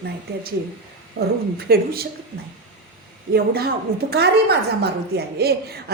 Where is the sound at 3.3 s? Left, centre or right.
Right.